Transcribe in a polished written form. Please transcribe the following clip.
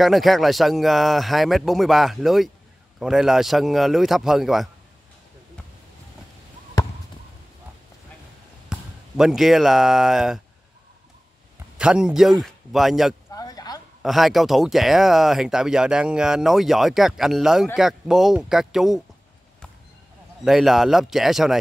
Các nơi khác là sân 2m43 lưới, còn đây là sân lưới thấp hơn các bạn. Bên kia là Thanh Dư và Nhật, hai cầu thủ trẻ hiện tại bây giờ đang nối dõi các anh lớn, các bố, các chú. Đây là lớp trẻ sau này.